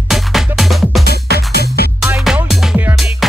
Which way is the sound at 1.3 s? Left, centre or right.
Right.